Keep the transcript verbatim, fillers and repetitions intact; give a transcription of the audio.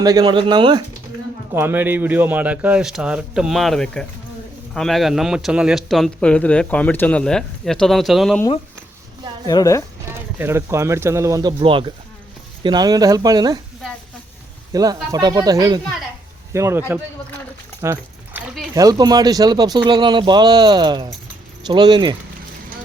ಆಮ್ಯಾಗ ಏನು ಮಾಡ್ಬೇಕು ನಾವು? ಕಾಮಿಡಿ ವಿಡಿಯೋ ಮಾಡೋಕೆ ಸ್ಟಾರ್ಟ್ ಮಾಡ್ಬೇಕು. ಆಮ್ಯಾಗ ನಮ್ಮ ಚಾನಲ್ ಎಷ್ಟು ಅಂತ ಹೇಳಿದ್ರೆ, ಕಾಮಿಡಿ ಚಾನಲ್ ಎಷ್ಟು ಅದಾವ ಚಾನಲ್ ನಮ್ಮ? ಎರಡು ಎರಡು ಕಾಮಿಡಿ ಚಾನಲ್, ಒಂದು ಬ್ಲಾಗ್. ಈಗ ನಾನು ಏನಾರ ಹೆಲ್ಪ್ ಮಾಡೇನ? ಇಲ್ಲ, ಪಟ ಪಟ ಹೇಳಿ, ಏನು ಮಾಡ್ಬೇಕು ಹೆಲ್ಪ್? ಹಾಂ, ಹೆಲ್ಪ್ ಮಾಡಿ. ಸೆಲ್ಫ್ ಅಪ್ಸೋದ್ರೊಳಗೆ ನಾನು ಭಾಳ ಚಲೋ ಅದೇನಿ.